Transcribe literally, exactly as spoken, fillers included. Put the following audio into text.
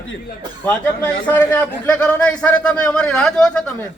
ભાજપના ઈશારે ને આ બુટલેગરોના ઈશારે તમે અમારી રાહ જોવો છો તમે.